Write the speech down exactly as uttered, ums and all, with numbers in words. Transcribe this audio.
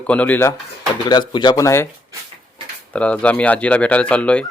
कोनवलीला. तर तिकडे आज पूजा पण आहे. तर आज आम्ही आजीला भेटायला चाललो आहे.